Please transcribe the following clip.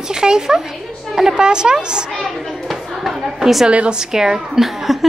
Geven aan de paashaas? He's a little scared.